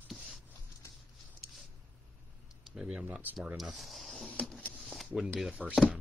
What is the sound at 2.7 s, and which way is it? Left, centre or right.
Speech, centre.